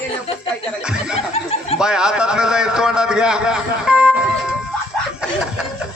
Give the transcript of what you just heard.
Bye हातात न जाईल, तोंडात घ्या.